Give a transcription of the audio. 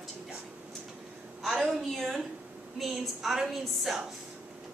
To die. Autoimmune means, auto means self.